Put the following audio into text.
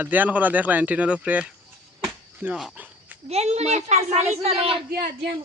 ধ্যান করা দেখলাম টিনের উপরে।